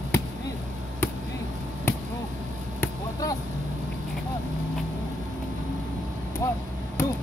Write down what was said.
3, 3, 2, atras. 1, 2, 1, 2.